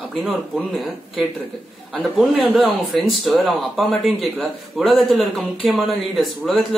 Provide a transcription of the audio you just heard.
அப்படின்னு ஒரு பொண்ணு கேட்டிருக்கு. அந்த பொண்ணு வந்து அவங்க ஃப்ரெண்ட்ஸ்டோ இல்ல அவங்க அப்பா அம்மாட்டையும் கேட்கல. உலகத்துல இருக்க முக்கியமான லீடர்ஸ், உலகத்துல